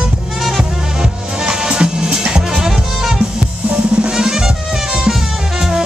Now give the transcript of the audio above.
(no speech)